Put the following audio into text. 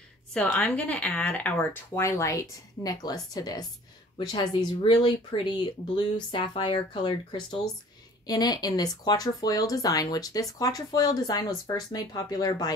So I'm gonna add our Twilight necklace to this, which has these really pretty blue sapphire colored crystals in it in this quatrefoil design, which this quatrefoil design was first made popular by